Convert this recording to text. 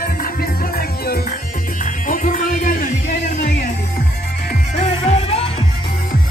Piste bekliyoruz. Oturmaya gelmedik, eğlenmeye geldik. Ver, ver, ver.